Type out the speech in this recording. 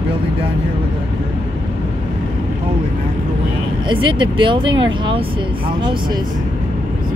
Building down here, look at that, Kurt. Holy mackerel. Is it the building or houses? Houses. I think.